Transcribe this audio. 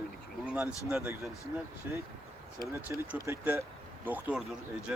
Bulunan isimler de güzel isimler. Servet Çelik köpekte doktordur.